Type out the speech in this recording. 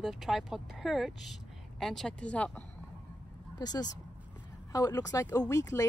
The tripod perch, and check this out. This is how it looks like a week later.